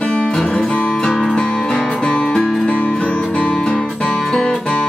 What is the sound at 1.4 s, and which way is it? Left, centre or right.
Music, left.